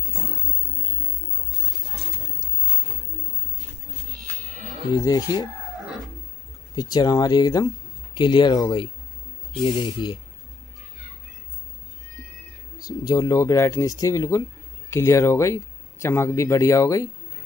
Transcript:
ये देखिए पिक्चर हमारी एकदम क्लियर हो गई। ये देखिए जो लो ब्राइटनेस थी बिल्कुल क्लियर हो गई, चमक भी बढ़िया हो गई।